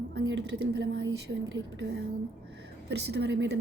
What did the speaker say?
അങ്ങയുടെ ഉദരത്തിൻ ഫലമായി ഈശോ അനുഗ്രഹിക്കപ്പെട്ടവനാകുന്നു. പരിശുദ്ധ മറിയമേ.